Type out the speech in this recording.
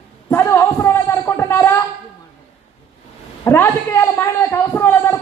చదువు అవసరం లేదనుకుంటున్నారా? రాజకీయాలు మహిళలకు అవసరం లేదనుకుంటున్నారా?